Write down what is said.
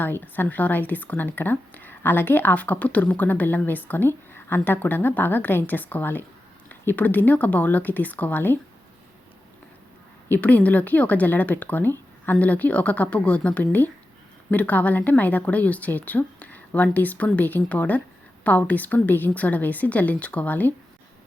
Oil, sunflower oil తీసుకున్నాను ఇక్కడ. అలాగే హాఫ్ కప్పు తురుముకున్న బెల్లం వేసుకొని అంతా కూడా బాగా గ్రైండ్ చేసుకోవాలి. ఇప్పుడు దీన్ని ఒక బౌల్లోకి తీసుకోవాలి. ఇప్పుడు ఇందులోకి ఒక జల్లెడ పెట్టుకొని అందులోకి ఒక కప్పు గోధుమ పిండి, మీరు కావాలంటే మైదా కూడా యూజ్ చేయొచ్చు, 1 tea spoon baking powder, పావు tea spoon baking soda వేసి జల్లించుకోవాలి.